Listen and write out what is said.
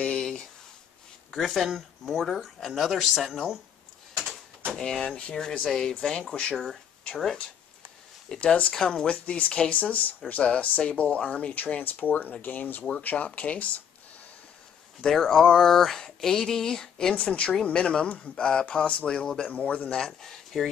A Griffin mortar, another Sentinel, and here is a Vanquisher turret. It does come with these cases. There's a Sable Army Transport and a Games Workshop case. There are 80 infantry minimum, possibly a little bit more than that. Here.